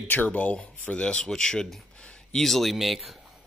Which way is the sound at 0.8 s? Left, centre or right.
Centre.